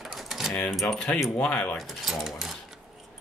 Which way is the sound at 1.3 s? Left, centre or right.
Left.